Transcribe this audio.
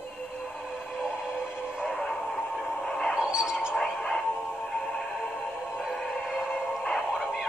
All systems run. What a beautiful.